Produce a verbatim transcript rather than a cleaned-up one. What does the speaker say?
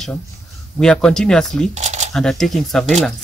We are continuously undertaking surveillance.